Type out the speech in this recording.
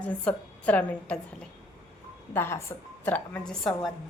अजून 17 मिनटं झाले. 10:17 म्हणजे सव्वा.